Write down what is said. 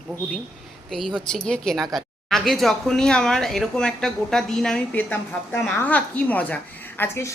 বহুদিন। তো এই হচ্ছে গিয়ে কেনাকাটা। আগে যখনই আমার এরকম একটা গোটা দিন আমি পেতাম, ভাবতাম আহা কি মজা। আজকে।